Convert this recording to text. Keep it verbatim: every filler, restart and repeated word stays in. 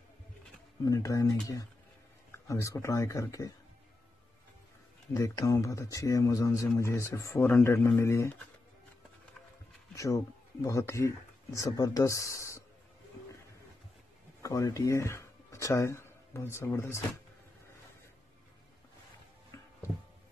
मैंने ट्राई नहीं किया। अब इसको ट्राई करके देखता हूँ, बहुत अच्छी है। अमेज़ोन से मुझे इसे फोर हंड्रेड में मिली है, जो बहुत ही ज़बरदस्त क्वालिटी है, अच्छा है, बहुत ज़बरदस्त है।